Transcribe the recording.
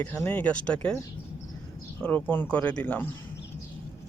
এখানে এই গাছটাকে রোপণ করে দিলাম।